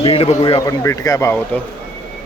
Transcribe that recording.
Bit बघूया आपण, bit काय भाव होतो.